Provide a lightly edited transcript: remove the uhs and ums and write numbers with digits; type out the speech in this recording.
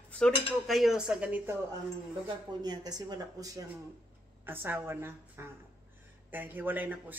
Sorry po kayo sa ganito ang lugar po niya kasi wala po siyang asawa na. Dahil hiwalay na po.